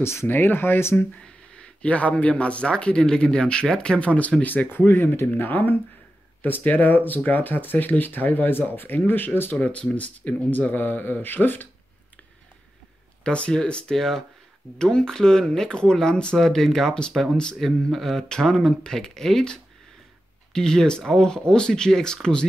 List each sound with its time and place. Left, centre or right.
0.0 s speech: left
0.3 s speech: left
1.2 s speech: left
4.1 s speech: left
5.3 s speech: left
9.6 s speech: left
13.2 s speech: centre
17.1 s speech: centre